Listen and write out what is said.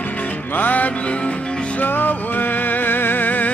my blues away.